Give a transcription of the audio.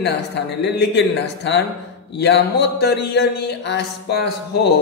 સ્થાન એટલે લિગેન્ડના સ્થાન યામોત્તરીયની આસપાસ હોય.